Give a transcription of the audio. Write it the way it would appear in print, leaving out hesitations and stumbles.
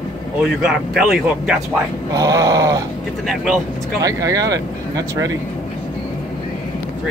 Oh, you got a belly hook. That's why. Get the net, Will. It's coming. I got it. Net's ready.